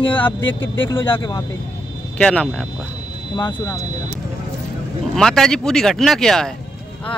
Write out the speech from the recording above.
आप देख लो जाके वहाँ पे। क्या नाम है आपका? हिमांशु नाम है मेरा। माता जी, पूरी घटना क्या है?